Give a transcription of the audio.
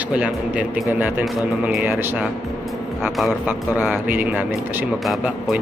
Ko lang and then tignan natin kung ano mangyayari sa power factor reading namin kasi mababa,